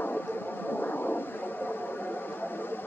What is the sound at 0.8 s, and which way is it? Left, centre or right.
Vehicle, left.